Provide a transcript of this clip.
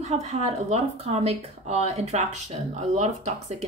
Have had a lot of karmic interaction, a lot of toxic